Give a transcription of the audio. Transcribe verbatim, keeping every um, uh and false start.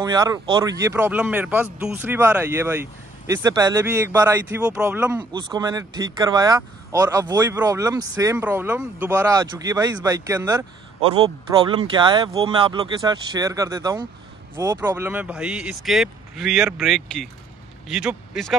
यार। और ये प्रॉब्लम मेरे पास दूसरी बार आई है भाई, इससे पहले भी एक बार आई थी वो प्रॉब्लम, उसको मैंने ठीक करवाया और अब वही problem, same problem दोबारा आ चुकी है भाई इस बाइक के अंदर। और वो प्रॉब्लम क्या है वो मैं आप लोग के साथ शेयर कर देता हूँ। वो प्रॉब्लम है भाई इसके रियर ब्रेक की। ये जो इसका